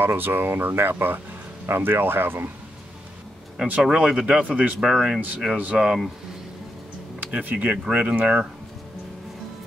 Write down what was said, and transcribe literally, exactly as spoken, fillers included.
AutoZone or Napa. Um, they all have them. And so really the death of these bearings is um, if you get grit in there.